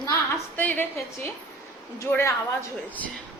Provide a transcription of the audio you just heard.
না, আসতেই রেখেছি, জোরে আওয়াজ হয়েছে।